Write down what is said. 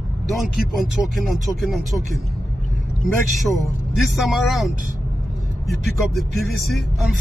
Don't keep on talking and talking and talking. Make sure this time around you pick up the PVC and